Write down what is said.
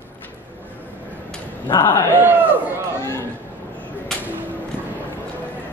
Nice.